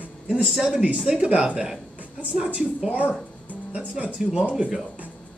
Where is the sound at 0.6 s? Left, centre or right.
Centre.